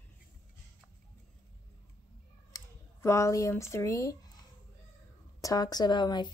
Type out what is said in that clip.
Volume 3 talks about my